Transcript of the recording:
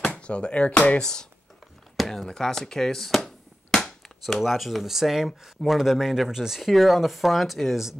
So the Air case and the Classic case. So the latches are the same. One of the main differences here on the front is